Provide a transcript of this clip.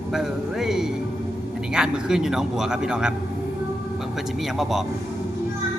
เอ้ย อันนี้งานเมื่อคืนอยู่หนองบัวครับพี่น้องครับ เบิ่งเพื่อนจะมีหยังมาบอก